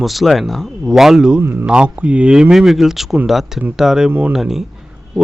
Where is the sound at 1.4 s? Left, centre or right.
Right.